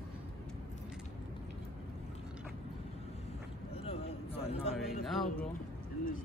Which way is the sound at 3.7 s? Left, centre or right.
Left.